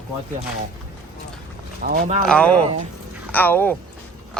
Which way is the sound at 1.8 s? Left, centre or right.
Right.